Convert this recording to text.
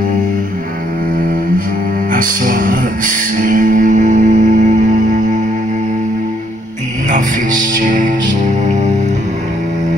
I saw the same, and nothing's changed.